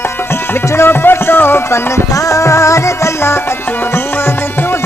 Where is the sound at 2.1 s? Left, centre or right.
Left.